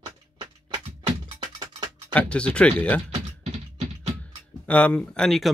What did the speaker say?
act as a trigger, yeah? And you can